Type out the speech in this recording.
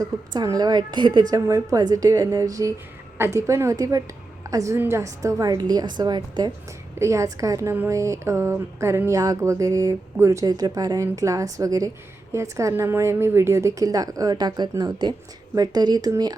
खूप चांगलं वाटते. त्याच्यामुळे पॉझिटिव्ह एनर्जी आधी पण होती, बट अजून जास्त वाढली असं वाटतं आहे. याच कारणामुळे, कारण याग वगैरे, गुरुचरित्र पारायण क्लास वगैरे, याच कारणामुळे मी व्हिडिओ देखील टाकत नव्हते. बट तरी तुम्ही.